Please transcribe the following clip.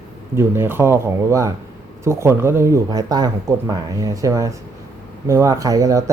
อยู่ในข้อของว่าทุกคนก็ต้องอยู่ภายใต้ของกฎหมายไงใช่ไหม ไม่ว่าใครก็แล้วแต่